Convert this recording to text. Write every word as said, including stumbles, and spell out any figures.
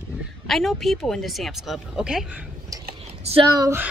I know people in the Sam's Club, okay? So.